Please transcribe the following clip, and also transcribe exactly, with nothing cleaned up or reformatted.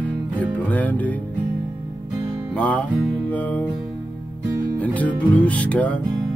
You blended my love into blue sky.